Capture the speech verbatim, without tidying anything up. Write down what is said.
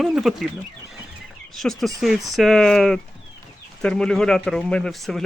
Воно не потрібно. Що стосується терморегулятора, у мене все виглядає.